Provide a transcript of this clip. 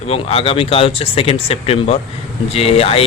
এবং আগামীকাল হচ্ছে 2 সেপ্টেম্বর, যে।